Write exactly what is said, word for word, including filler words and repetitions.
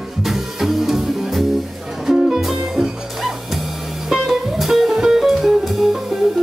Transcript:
(no speech)